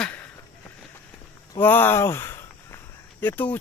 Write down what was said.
Wow, এত।